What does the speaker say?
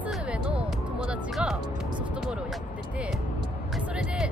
つ上の友達がソフトボールをやってて、でそれで。